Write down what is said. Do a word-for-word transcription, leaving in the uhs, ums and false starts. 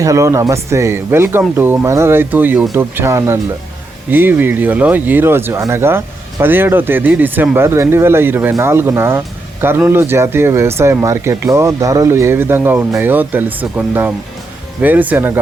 Hello నమస్తే, welcome to మన రైతు యూట్యూబ్ ఛానల్. ఈ వీడియోలో ఈరోజు అనగా పదిహేడో తేదీ డిసెంబర్ రెండు వేల ఇరవై నాలుగున కర్నూలు జాతీయ వ్యవసాయ మార్కెట్లో ధరలు ఏ విధంగా ఉన్నాయో తెలుసుకుందాం. వేరుశెనగ.